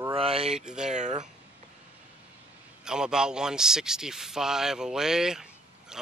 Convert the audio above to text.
Right there. I'm about 165 away.